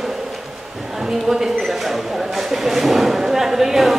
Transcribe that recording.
ನೀವು ಓದಿರ್ತೀರಲ್ಲ, ಅದರಲ್ಲಿ.